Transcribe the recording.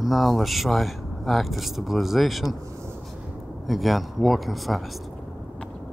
Now let's try active stabilization. Again, walking fast.